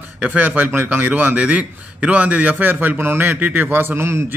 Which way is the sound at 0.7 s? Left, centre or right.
Right.